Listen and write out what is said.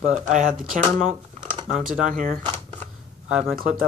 But I had the camera mount mounted on here. I have my clip that